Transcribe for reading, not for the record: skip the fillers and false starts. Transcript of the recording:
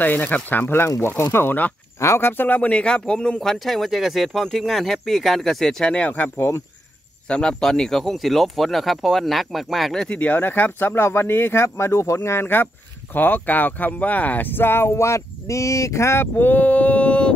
ส่นะครับ สามพลังบวกของเฮาเนาะ เอาครับ สำหรับวันนี้ครับ ผมหนุ่มขวัญชัยหัวใจเกษตร พร้อมทีมงานแฮปปี้การเกษตรแชนแนลครับผม สำหรับตอนนี้ก็คงสิหลบฝนแล้วครับ เพราะว่าหนักมากๆเลยทีเดียวนะครับ สำหรับวันนี้ครับ มาดูผลงานครับ ขอกล่าวคำว่า สวัสดีครับผม